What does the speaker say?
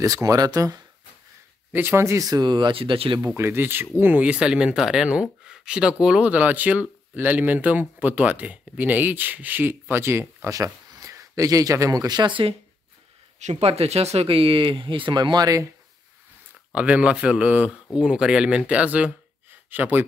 Vedeți cum arată? Deci v-am zis de acele bucle. Deci unul este alimentarea, nu? Și de acolo, de la acel, le alimentăm pe toate. Vine aici și face așa. Deci aici avem încă 6. Și în partea aceasta, că este mai mare, avem la fel unul care îi alimentează și apoi.